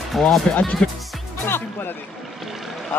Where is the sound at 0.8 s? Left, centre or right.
Left.